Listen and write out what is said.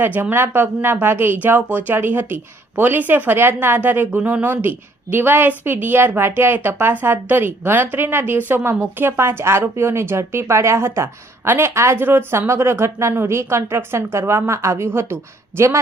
જમણા પગના ભાગે ઈજાઓ પહોંચાડી હતી. પોલીસે ફરિયાદના આધારે ગુનો નોંધી ડીવાયએસપી ડીઆર ભાટિયાએ તપાસ હાથ ધરી ગણતરીના દિવસોમાં મુખ્ય પાંચ આરોપીઓને ઝડપી પાડ્યા હતા અને આજ રોજ સમગ્ર ઘટનાનું રિકન્સ્ટ્રક્શન કરવામાં આવ્યું હતું, જેમાં.